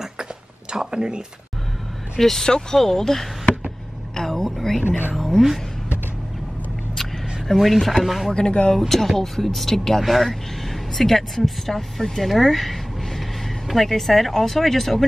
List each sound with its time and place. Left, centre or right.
0.9 s speech: right
2.1 s speech: centre
2.4 s speech: left
4.1 s a sound: centre
4.5 s a sound: centre
5.1 s speech: centre
7.5 s speech: centre
8.4 s speech: left
8.7 s speech: centre
10.0 s speech: centre